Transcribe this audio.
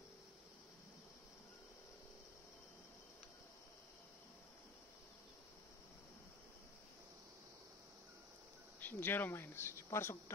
Zero minus. परसों।